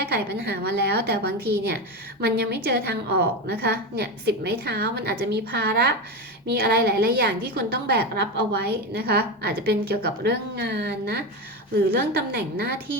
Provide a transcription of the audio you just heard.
ไขปัญหามาแล้ว แต่บางทีเนี่ยมันยังไม่เจอทางออกนะคะเนี่ย10ไม้เท้ามันอาจจะมีภาระมีอะไรหลาย ๆ อย่างที่คุณต้องแบกรับเอาไว้นะคะ อาจจะเป็นเกี่ยวกับเรื่องงานนะ หรือเรื่องตำแหน่งหน้าที่